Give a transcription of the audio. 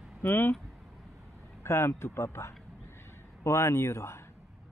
Come to papa. €1.